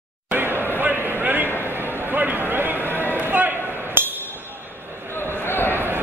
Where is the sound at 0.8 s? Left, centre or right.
Right.